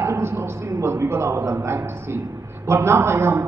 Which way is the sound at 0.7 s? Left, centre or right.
Right.